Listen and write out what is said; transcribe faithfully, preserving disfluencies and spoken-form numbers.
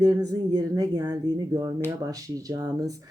Yerine geldiğini görmeye başlayacağınız.